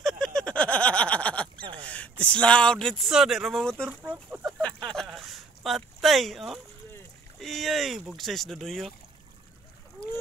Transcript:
Tislaw dito, di ra waterproof. Patay, oh. Iyay, bugsay sa duduyo.